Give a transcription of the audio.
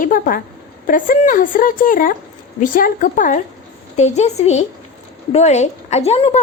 बाबा. प्रसन्न हसरा चेहरा, विशाल कपाळ, तेजस्वी डोळे, अजानुबाहू.